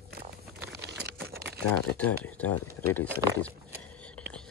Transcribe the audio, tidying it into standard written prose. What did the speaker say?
تعالي تعالي تعالي، release release.